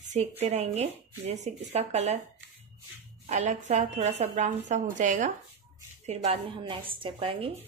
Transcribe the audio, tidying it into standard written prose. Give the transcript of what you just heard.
सेकते रहेंगे, जैसे इसका कलर अलग सा थोड़ा सा ब्राउन सा हो जाएगा। फिर बाद में हम नेक्स्ट स्टेप करेंगे।